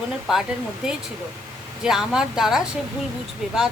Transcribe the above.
জীবনের পার্টের মধ্যেই ছিল যে আমার দ্বারা সে ভুল বুঝবে বা।